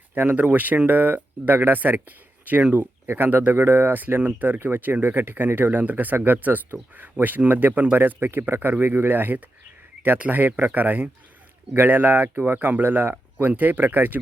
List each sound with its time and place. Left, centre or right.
0.1 s speech: right